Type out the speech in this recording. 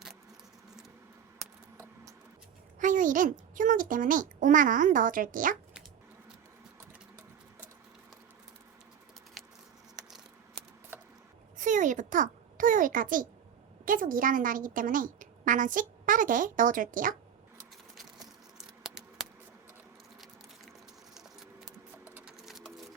화요일은 휴무기 때문에 5만원 넣어줄게요. 수요일부터 토요일까지 계속 일하는 날이기 때문에 10,000원씩 빠르게 넣어줄게요.